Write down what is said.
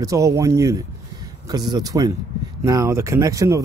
It's all one unit because it's a twin. Now the connection of